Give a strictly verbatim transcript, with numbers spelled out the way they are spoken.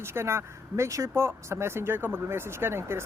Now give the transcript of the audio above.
Ka na, make sure po sa messenger ko, mag-message ka na.